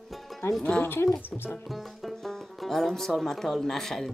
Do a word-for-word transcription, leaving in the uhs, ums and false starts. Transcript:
یعنی کیلو چند است امسال؟ حالا امسال متال نخرید.